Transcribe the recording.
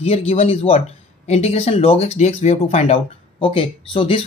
Here given is what? Integration log x dx we have to find out. Okay, so this